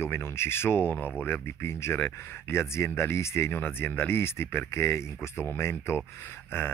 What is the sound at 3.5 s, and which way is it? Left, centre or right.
Speech, left.